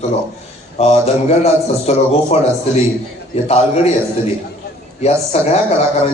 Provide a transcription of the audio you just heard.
आसतलो, धनगर डान्स आसतलो, गोफण आसतली, तालगडी आसतली. ह्या सगळ्या कलाकारांची.